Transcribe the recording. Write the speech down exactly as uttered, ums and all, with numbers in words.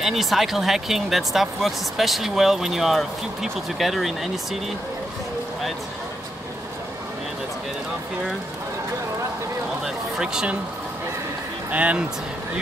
Any cycle hacking, that stuff works especially well when you are a few people together in any city, right? And let's get it off here. All that friction. And you